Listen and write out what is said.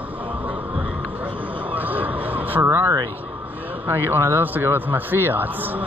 Ferrari. I get one of those to go with my Fiats.